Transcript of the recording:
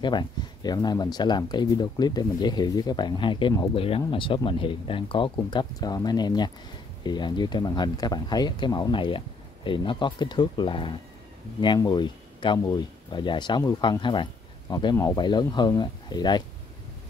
Các bạn. Thì hôm nay mình sẽ làm cái video clip để mình giới thiệu với các bạn hai cái mẫu bẫy rắn mà shop mình hiện đang có cung cấp cho mấy anh em nha. Thì như trên màn hình các bạn thấy cái mẫu này thì nó có kích thước là ngang 10, cao 10 và dài 60 phân các bạn. Còn cái mẫu bẫy lớn hơn thì đây.